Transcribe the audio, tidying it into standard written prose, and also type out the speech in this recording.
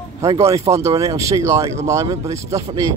I haven't got any thunder in it, I'm sheet lighting at the moment, but it's definitely